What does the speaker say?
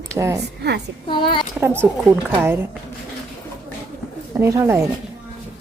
ใช่ 50 เขาทำสูตรคูณขายด้วยอันนี้เท่าไหร่เนี่ย